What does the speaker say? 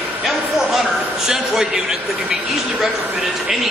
M400 Centroid unit that can be easily retrofitted to any